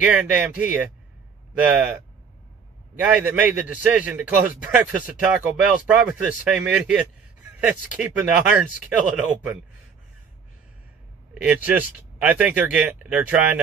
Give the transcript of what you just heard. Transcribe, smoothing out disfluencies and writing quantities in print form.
Guarantee you, the guy that made the decision to close breakfast at Taco Bell is probably the same idiot that's keeping the Iron Skillet open. It's just, I think they're trying.